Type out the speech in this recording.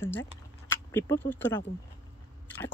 근데 비법 소스라고.